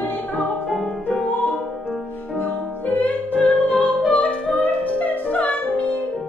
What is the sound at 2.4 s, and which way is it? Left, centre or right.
Music, left.